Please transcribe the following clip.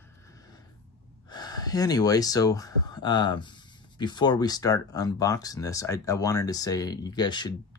Anyway, so before we start unboxing this, I wanted to say you guys should